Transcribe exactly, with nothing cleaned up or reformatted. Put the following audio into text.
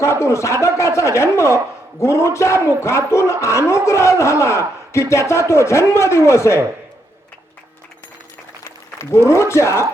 मुखातून साधकाचा जन्म गुरुच्या मुखातून अनुग्रह झाला की त्याचा तो जन्म दिवस आहे. गुरुच्या.